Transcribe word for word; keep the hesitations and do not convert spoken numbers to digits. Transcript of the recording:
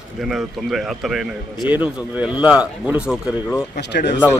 ಇದೇನಾದ್ರು ತೊಂದರೆ ಆ ಥರ ಏನೋ ಇಲ್ಲ? ಏನು ತೊಂದರೆ, ಎಲ್ಲ ಮೂಲಸೌಕರ್ಯಗಳು ಎಲ್ಲ.